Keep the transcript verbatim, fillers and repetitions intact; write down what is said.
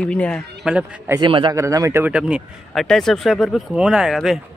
भी नहीं आया, मतलब ऐसे मजाक कर रहा था, मीटअप वीटअप नहीं। अट्ठाईस सब्सक्राइबर पे कौन आएगा बे।